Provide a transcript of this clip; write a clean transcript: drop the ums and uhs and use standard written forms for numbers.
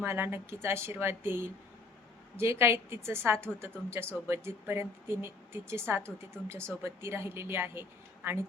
तुम्हाला नक्कीच आशीर्वाद देईल. जे काही तिचं साथ होतं तुमच्यासोबत, जिथपर्यंत तिची साथ होती तुमच्यासोबत ती राहिलेली आहे आणि.